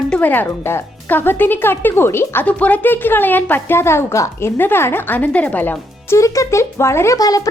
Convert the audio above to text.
കണ്ടുവരാറുണ്ട്. കഫത്തിന് കട്ടികൂടി അത് പുറത്തേക്ക് കളയാൻ പറ്റാതാവുക എന്നതാണ് അനന്തരഫലം. ചുരുക്കത്തിൽ വളരെ.